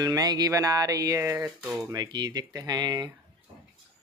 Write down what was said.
Maggi बना रही है, तो मैगी देखते हैं।